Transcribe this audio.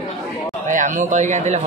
ଭାଇ, ଆମକୁ କହିକି ଆଣିଥିଲେ।